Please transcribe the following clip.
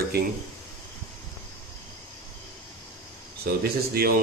Working. So this is the